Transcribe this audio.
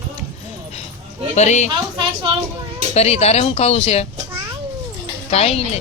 પરી, પરી, તારે શું ખાવું છે? કાંઈ નહીં.